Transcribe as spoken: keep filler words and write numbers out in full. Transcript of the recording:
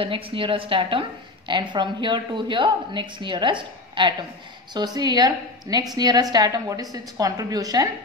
The next nearest atom, and from here to here next nearest atom. So see here, next nearest atom, what is its contribution?